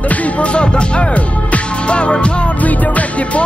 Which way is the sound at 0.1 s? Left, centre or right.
Left.